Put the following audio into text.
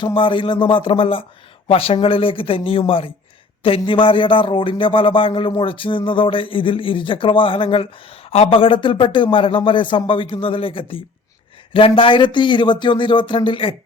മാറിയില്ലെന്ന് മാത്രമല്ല, വശങ്ങളിലേക്ക് തെന്നിയും മാറി. തെന്നിമാറിയ ടാർ റോഡിന്റെ പല ഭാഗങ്ങളിലും മുഴച്ചു നിന്നതോടെ ഇതിൽ ഇരുചക്ര വാഹനങ്ങൾ അപകടത്തിൽപ്പെട്ട് മരണം വരെ സംഭവിക്കുന്നതിലേക്കെത്തി. 2021-22 8